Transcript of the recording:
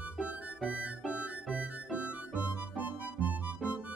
(no speech)